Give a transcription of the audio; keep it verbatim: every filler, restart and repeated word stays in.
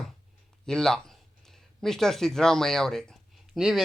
ಇಲ್ಲ. ಮಿಸ್ಟರ್ ಸಿದ್ದರಾಮಯ್ಯ ಅವರೇ, ನೀವೇ.